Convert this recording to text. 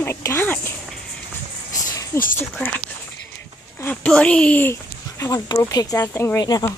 My god. Easter crap. Ah, buddy. I want to bro kick that thing right now.